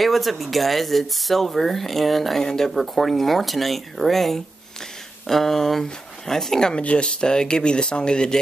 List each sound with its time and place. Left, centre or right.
0.0 s speech: centre